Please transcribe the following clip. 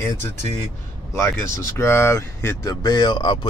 Entity. Like and subscribe. Hit the bell. I put